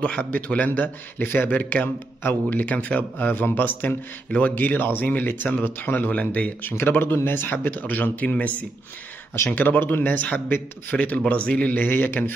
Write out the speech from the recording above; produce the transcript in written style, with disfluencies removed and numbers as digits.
حبت هولندا اللي فيها بيركامب أو اللي كان فيها فان باستن اللي هو الجيل العظيم اللي اتسمى بالطاحونه الهولندية. عشان كده برضو الناس حبت ارجنتين ميسي. عشان كده برضو الناس حبت فرقه البرازيل اللي هي كان.